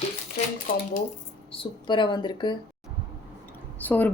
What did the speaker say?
Different combo சூப்பராக வந்திருக்கு. So ஒரு